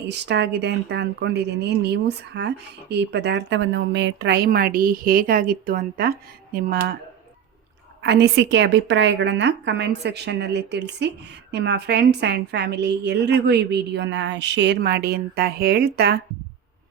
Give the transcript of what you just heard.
ಇಷ್ಟ ಆಗಿದೆ ಅಂತ ಅಂದ್ಕೊಂಡಿದ್ದೀನಿ. ನೀವು ಸಹ ಈ ಪದಾರ್ಥವನ್ನು ಒಮ್ಮೆ ಟ್ರೈ ಮಾಡಿ ಹೇಗಾಗಿತ್ತು ಅಂತ ನಿಮ್ಮ ಅನಿಸಿಕೆ, ಅಭಿಪ್ರಾಯಗಳನ್ನು ಕಮೆಂಟ್ ಸೆಕ್ಷನ್ನಲ್ಲಿ ತಿಳಿಸಿ. ನಿಮ್ಮ friends and family ಎಲ್ರಿಗೂ ಈ ವಿಡಿಯೋನ ಶೇರ್ ಮಾಡಿ ಅಂತ ಹೇಳ್ತಾ.